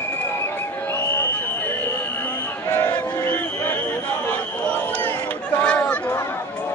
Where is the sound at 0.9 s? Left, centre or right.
Left.